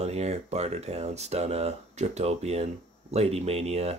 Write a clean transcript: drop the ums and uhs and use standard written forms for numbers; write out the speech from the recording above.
On here, Bartertown, Stunna, Driptopian, Lady Mania,